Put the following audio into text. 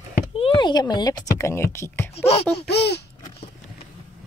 Yeah, you got my lipstick on your cheek. Boop, boop.